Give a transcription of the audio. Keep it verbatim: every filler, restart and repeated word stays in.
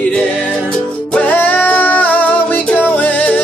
Where are we going?